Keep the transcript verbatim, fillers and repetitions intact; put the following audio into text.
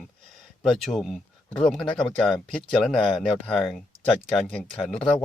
ประชุมร่วมคณะกรรมการพิจารณาแนวทางจัดการแข่งขันระหว่าง